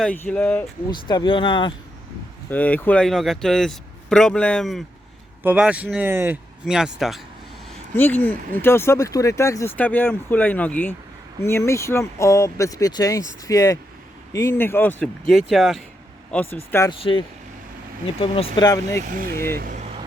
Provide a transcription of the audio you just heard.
Źle ustawiona hulajnoga to jest problem poważny w miastach. Te osoby, które tak zostawiają hulajnogi, nie myślą o bezpieczeństwie innych osób, dzieciach, osób starszych, niepełnosprawnych.